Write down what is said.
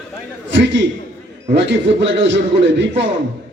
Free kick Rakib football একাদশ অনুকূলে রিপন।